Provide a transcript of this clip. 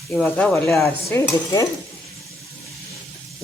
ಇವಾಗ ಒಲೆ ಆರಿಸಿ ಇದಕ್ಕೆ.